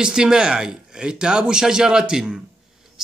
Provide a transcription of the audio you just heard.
الاجتماعي عتاب شجرة.